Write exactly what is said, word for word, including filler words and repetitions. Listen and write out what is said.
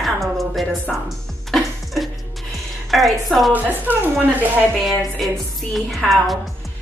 A little bit of something. All right, so let's put on one of the headbands and see how